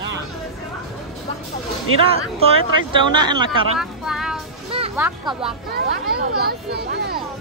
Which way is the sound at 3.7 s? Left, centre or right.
Centre.